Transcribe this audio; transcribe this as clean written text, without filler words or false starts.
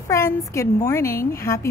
Friends, good morning. Happy